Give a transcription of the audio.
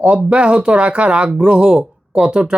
অব্যাহত রাখার আগ্রহ কতটা।